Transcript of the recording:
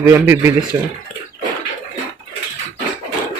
Ang bibilis oh.